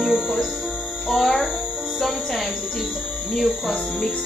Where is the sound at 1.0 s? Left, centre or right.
Centre.